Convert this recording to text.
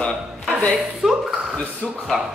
Avec sucre. De sucre.